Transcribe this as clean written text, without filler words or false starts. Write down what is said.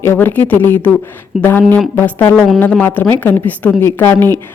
ఎవరికీ తెలియదు. ధాన్యం బస్తాల్లో ఉన్నది మాత్రమే కనిపిస్తుంది. కానీ